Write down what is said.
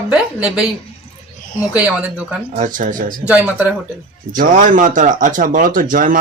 লেবেই মুখেই আমাদের দোকান। আচ্ছা আচ্ছা আচ্ছা। জয় মাতারা হোটেল। জয় মা তারা। আচ্ছা বলো তো, জয় মা।